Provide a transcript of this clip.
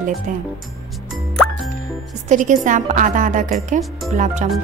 लेते हैं। इस तरीके से आप आधा आधा करके गुलाब जामुन।